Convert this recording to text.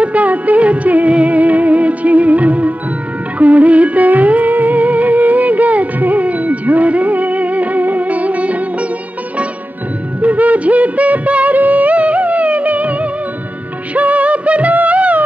ফোটাতে চেয়েছি, কুড়িতে গেছে ঝরে। বুঝিতে পারিনি স্বপ্ন।